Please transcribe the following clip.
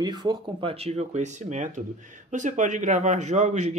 Wii for compatível com esse método, você pode gravar jogos de